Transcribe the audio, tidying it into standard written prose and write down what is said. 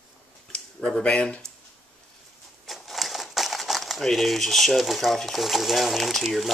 Rubber band. All you do is just shove your coffee filter down into your